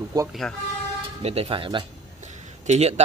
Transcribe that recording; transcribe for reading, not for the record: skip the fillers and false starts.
Trung Quốc ha. Bên tay phải em đây. Thì hiện tại.